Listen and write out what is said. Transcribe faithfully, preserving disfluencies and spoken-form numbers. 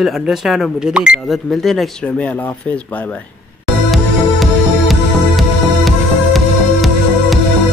Understand. और मुझे दें इजाज़त, मिलते हैं नेक्स्ट में। अल्लाह हाफिज़, बाय बाय।